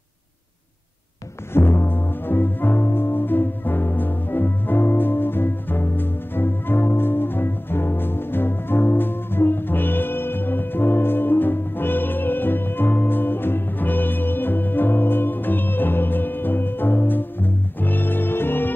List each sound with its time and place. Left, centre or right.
1.5 s music: left